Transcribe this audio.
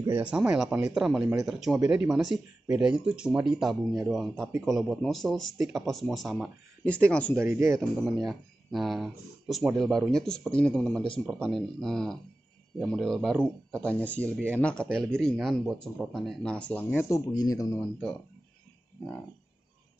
Ya sama ya, 8 liter sama 5 liter. Cuma beda di mana sih? Bedanya tuh cuma di tabungnya doang. Tapi kalau buat nozzle, stick apa semua sama. Ini stick langsung dari dia ya teman-teman ya. Nah, terus model barunya tuh seperti ini teman-teman, dia semprotan ini. Nah, ya model baru katanya sih lebih enak, katanya lebih ringan buat semprotannya. Nah, selangnya tuh begini teman-teman tuh. Nah,